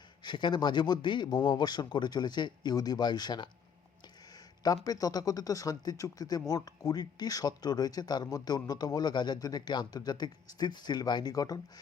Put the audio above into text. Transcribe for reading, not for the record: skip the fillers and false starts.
সেখানে মাঝে মধ্যেই বোমাবর্ষণ করে চলেছে ইহুদি বায়ুসেনা। ট্রাম্পের তথাকথিত শান্তি চুক্তিতে মোট 20টি শর্ত রয়েছে। তার মধ্যে অন্যতম হলো গাজার জন্য একটি আন্তর্জাতিক স্থিতিশীল বাহিনী গঠন।